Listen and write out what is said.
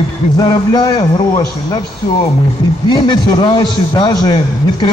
заробляє гроші на всьому і не цураючись навіть відкривати.